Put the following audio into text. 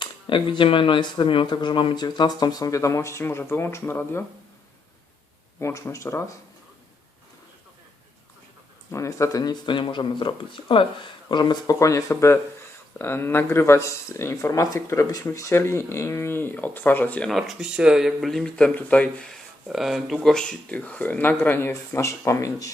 Jak widzimy, no niestety mimo tego, że mamy 19, są wiadomości, może wyłączmy radio. Włączmy jeszcze raz. No niestety nic tu nie możemy zrobić, ale możemy spokojnie sobie nagrywać informacje, które byśmy chcieli i odtwarzać je. No oczywiście jakby limitem tutaj długości tych nagrań jest nasza pamięć.